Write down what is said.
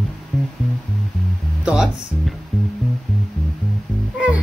Thoughts?